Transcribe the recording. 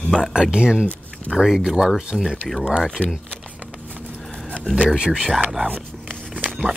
But again, Greg Larson, if you're watching, there's your shout out, my